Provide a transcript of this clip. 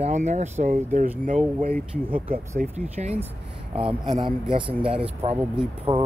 Down there, so there's no way to hook up safety chains. And I'm guessing that is probably per